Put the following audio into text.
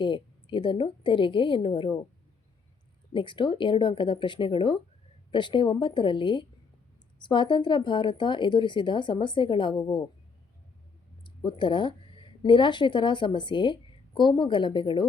ಇದನ್ನು ತೆರಿಗೆ ಎನ್ನುವರು. ನೆಕ್ಸ್ಟು 2 ಅಂಕದ ಪ್ರಶ್ನೆಗಳು. ಪ್ರಶ್ನೆ 9ರಲ್ಲಿ ಸ್ವಾತಂತ್ರ್ಯ ಭಾರತ ಎದುರಿಸಿದ ಸಮಸ್ಯೆಗಳಾವುವು? ಉತ್ತರ: ನಿರಾಶ್ರಿತರ ಸಮಸ್ಯೆ, ಕೋಮು ಗಲಭೆಗಳು.